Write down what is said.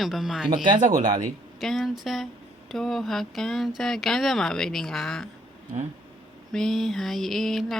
ဘယ်မှာ ဒီမှာကမ်းစပ်ကိုလာလေ။ ကမ်းစပ်တို့ဟာကမ်းစပ်ကမ်းစပ်မှာပဲလင်က ဟမ် မင်းဟာရေးလာ။